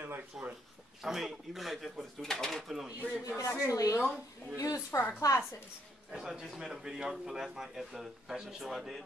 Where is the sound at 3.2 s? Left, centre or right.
Left.